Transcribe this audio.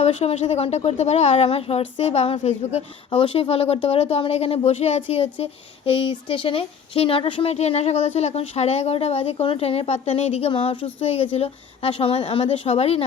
অবশ্যই আমার সাথে কন্ট্যাক্ট করতে পারো, আর আমার শর্টসে বা আমার ফেসবুকে অবশ্যই ফলো করতে পারো। তো আমরা এখানে বসে আছি হচ্ছে এই স্টেশনে। সেই 9টার সময় ট্রেন আসার কথা ছিল, এখন 11:30 বাজে, কোনো ট্রেনের পাত্তা নেই। এদিকে মা অসুস্থ হয়ে গেছিলো, আর আমাদের সবারই।